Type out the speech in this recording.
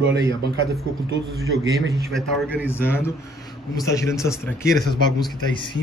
Olha aí, a bancada ficou com todos os videogames, a gente vai estar organizando. Vamos estar tirando essas tranqueiras, essas bagunças que tá em cima.